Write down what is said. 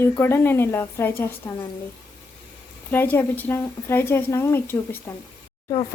ఇవి కూడా నేను ఇలా ఫ్రై చేస్తానండి. ఫ్రై చేసినాక మీకు చూపిస్తాను. సో.